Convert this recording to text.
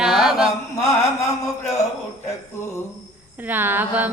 రావమ్మ మము బ్రోవుటకు. రావమ్మ.